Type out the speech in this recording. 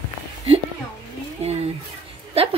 Yan. Tapos,